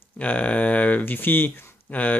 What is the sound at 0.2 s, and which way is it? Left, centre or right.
Speech, left.